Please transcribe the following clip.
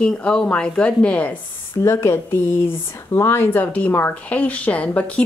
Oh my goodness, look at these lines of demarcation. But keep